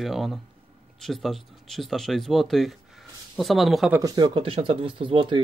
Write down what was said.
On 300, 306 zł. No sama dmuchawa kosztuje około 1200 zł.